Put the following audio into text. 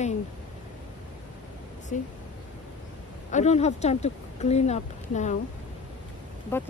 See? I don't have time to clean up now. But